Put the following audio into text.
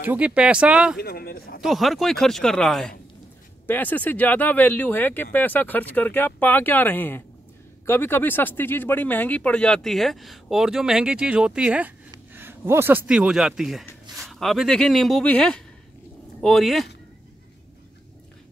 क्योंकि पैसा तो हर कोई खर्च कर रहा है, पैसे से ज़्यादा वैल्यू है कि पैसा खर्च करके आप पा क्या रहे हैं। कभी कभी सस्ती चीज़ बड़ी महंगी पड़ जाती है और जो महंगी चीज़ होती है वो सस्ती हो जाती है। आप ये देखिए नींबू भी है और ये।